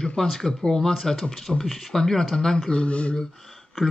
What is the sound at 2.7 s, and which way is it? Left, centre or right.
Speech, left.